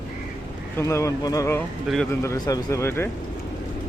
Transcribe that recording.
সুন্দরবন 15 দীর্ঘদিন ধরে সার্ভিসের বাইরে।